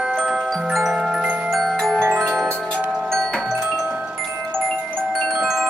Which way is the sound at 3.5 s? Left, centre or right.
Centre.